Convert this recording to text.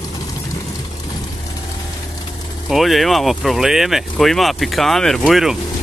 Ovdje imamo probleme, ko ima pikamer, bujrum.